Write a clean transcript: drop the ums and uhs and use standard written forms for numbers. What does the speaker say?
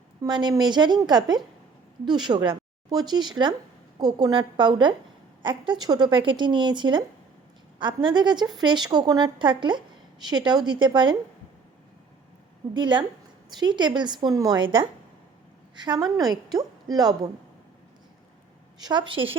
মানে মেজারিং কাপের 200 গ্রাম। 25 গ্রাম coconut powder, একটা ছোটো প্যাকেটই নিয়েছিলাম। আপনাদের কাছে ফ্রেশ কোকোনাট থাকলে সেটাও দিতে পারেন। দিলাম 3 টেবিল স্পুন ময়দা, সামান্য একটু লবণ। সব শেষে।